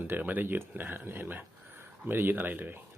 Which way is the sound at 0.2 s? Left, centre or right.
Right.